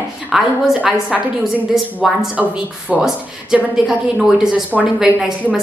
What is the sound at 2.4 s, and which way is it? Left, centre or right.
Speech, centre.